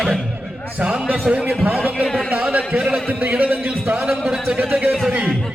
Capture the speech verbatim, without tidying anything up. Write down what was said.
ശാന്ത സൗമ്യ ഭാവങ്ങൾ കൊണ്ട് ആന കേരളത്തിന്റെ ഇടനെഞ്ചിൽ സ്ഥാനം കുറിച്ച ഗജകേസരി.